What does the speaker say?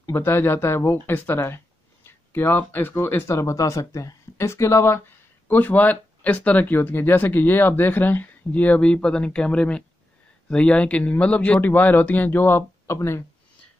बताया जाता है वो इस तरह है कि आप इसको इस तरह बता सकते हैं। इसके अलावा कुछ वायर इस तरह की होती हैं, जैसे कि ये आप देख रहे हैं, ये अभी पता नहीं कैमरे में सही आए कि नहीं, मतलब ये छोटी वायर होती हैं जो आप अपने।